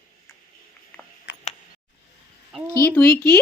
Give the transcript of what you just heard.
কি তুই কি?